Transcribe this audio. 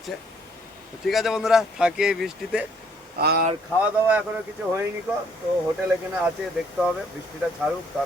তো ঠিক আছে বন্ধুরা, থাকি এই বৃষ্টিতে। আর খাওয়া দাওয়া এখনো কিছু হয়নি কো, তো হোটেল এখানে আছে, দেখতে হবে বৃষ্টিটা ছাড়ুক।